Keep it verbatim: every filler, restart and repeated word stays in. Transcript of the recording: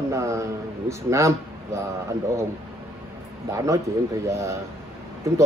Anh Nguyễn Xuân Nam và anh Đỗ Hùng đã nói chuyện thì chúng tôi.